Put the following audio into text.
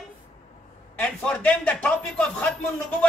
And for them the topic of Khatmun Nubuwwat.